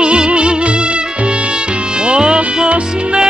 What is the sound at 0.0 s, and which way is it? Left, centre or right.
Music, right.